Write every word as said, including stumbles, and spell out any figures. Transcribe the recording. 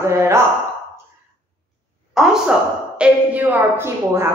Good at all. Also, if you are people who have